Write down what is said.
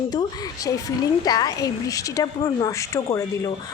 কিন্তু সেই ফিলিংটা এই বৃষ্টিটা পুরো নষ্ট করে দিল।